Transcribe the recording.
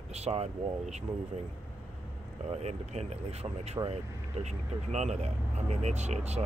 The sidewall is moving independently from the tread. There's none of that. I mean, it's.